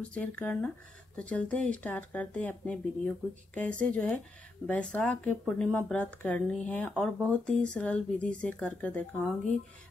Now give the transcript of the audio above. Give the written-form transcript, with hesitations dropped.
Share करना। तो चलते हैं, स्टार्ट करते हैं अपने वीडियो को कि कैसे जो है वैशाख के पूर्णिमा व्रत करनी है और बहुत ही सरल विधि से करके दिखाऊंगी।